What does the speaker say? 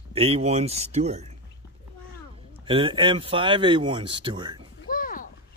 A1 Stuart. Wow. And an M5A1 Stuart. Wow.